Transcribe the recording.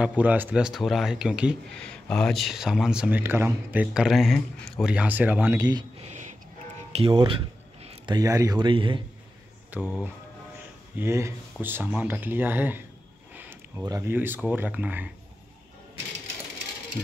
पूरा अस्त व्यस्त हो रहा है क्योंकि आज सामान समेट कर हम पैक कर रहे हैं और यहाँ से रवानगी की ओर तैयारी हो रही है। तो ये कुछ सामान रख लिया है और अभी इसको और रखना है।